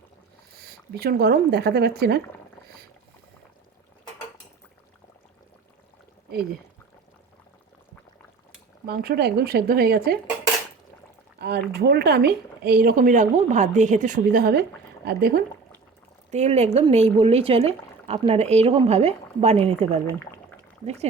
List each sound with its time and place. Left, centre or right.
0.5 s speech: right
8.9 s speech: right
11.3 s speech: right
16.3 s speech: right
20.1 s speech: centre
20.8 s speech: right